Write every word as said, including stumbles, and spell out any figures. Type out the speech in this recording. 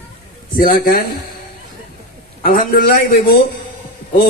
Silakan. Alhamdulillah ibu-ibu.